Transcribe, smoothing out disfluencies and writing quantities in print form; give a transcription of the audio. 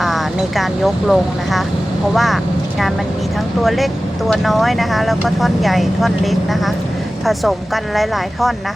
ในการยกลงนะคะ เพราะว่างานมันมีทั้งตัวเล็กตัวน้อยนะคะ แล้วก็ท่อนใหญ่ท่อนเล็กนะคะ ผสมกันหลาย ๆ ท่อนนะ